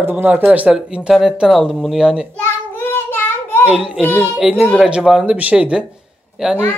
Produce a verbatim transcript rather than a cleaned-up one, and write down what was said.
Bunu arkadaşlar internetten aldım bunu yani Yangın, yangın. elli, elli, elli lira civarında bir şeydi. Yani.